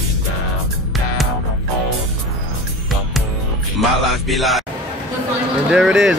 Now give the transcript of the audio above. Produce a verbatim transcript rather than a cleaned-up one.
My life be like. And there it is.